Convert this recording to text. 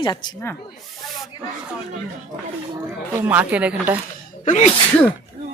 যাচ্ছি না, পুরো মার্কেট এখানটা।